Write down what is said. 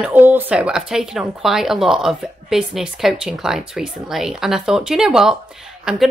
And also, I've taken on quite a lot of business coaching clients recently, and I thought, do you know what? I'm going